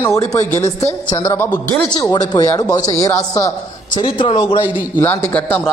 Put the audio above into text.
ఓడిపోయి గెలిస్తే చంద్రబాబు గెలిచి ఓడిపోయాడు. బహుశా ఏ రాష్ట్ర చరిత్రలో కూడా ఇది ఇలాంటి ఘట్టం.